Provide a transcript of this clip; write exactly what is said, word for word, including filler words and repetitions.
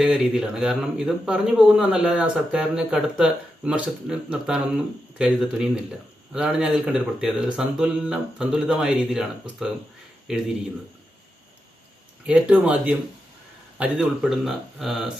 രീതിയിലാണ്. കാരണം ഇത് പറഞ്ഞു പോകുന്നതെന്നല്ലാതെ ആ സർക്കാരിനെ കടുത്ത വിമർശനത്തിന് നിർത്താനൊന്നും കെ അജിത തുനിയുന്നില്ല. അതാണ് ഞാൻ ഇതിൽ കണ്ടൊരു പ്രത്യേകത. ഒരു സന്തുലനം സന്തുലിതമായ രീതിയിലാണ് പുസ്തകം എഴുതിയിരിക്കുന്നത്. ഏറ്റവും ആദ്യം അജിത ഉൾപ്പെടുന്ന ആ,